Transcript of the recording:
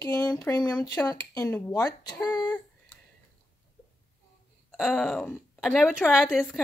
Premium Chunk in Water. I never tried this.